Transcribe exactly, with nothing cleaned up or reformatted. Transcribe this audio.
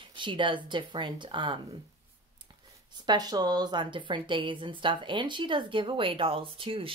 She does different um, specials on different days and stuff. And she does giveaway dolls too.